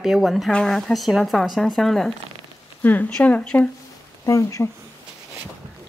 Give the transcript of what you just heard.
别闻它啦，它洗了澡香香的。嗯，睡了睡了，带你睡。